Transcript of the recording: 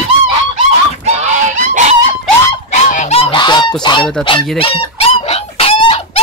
यहाँ पे आपको सारे बताता हूँ, ये देखें।